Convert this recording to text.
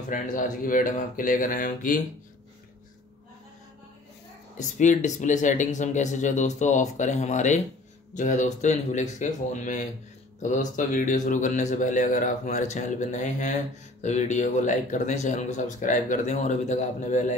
Friends, आज की video में आपके लेकर आया हूँ कि speed display settings हम कैसे जो है दोस्तों ऑफ करें हमारे जो है दोस्तों इन्फिनिक्स के फ़ोन में। तो दोस्तों वीडियो शुरू करने से पहले अगर आप हमारे चैनल पर नए हैं तो वीडियो को लाइक कर दें, चैनल को सब्सक्राइब कर दें और अभी तक आपने बेल।